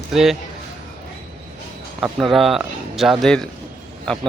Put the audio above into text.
ক্ষেত্রে আপনারা যাদের আপনার।